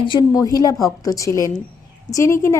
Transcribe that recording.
একজন মহিলা ভক্ত ছিলেন, যিনি কিনা।